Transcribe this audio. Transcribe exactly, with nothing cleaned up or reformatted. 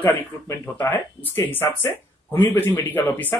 का रिक्रूटमेंट होता है, उसके हिसाब से homeopathy medical officer.